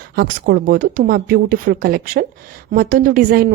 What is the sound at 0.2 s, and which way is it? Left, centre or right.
A woman's voice, right.